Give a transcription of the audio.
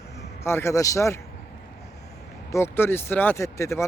Arkadaşlar. Doktor istirahat et dedi bana.